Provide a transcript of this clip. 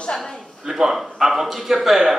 Λοιπόν, από εκεί και πέρα.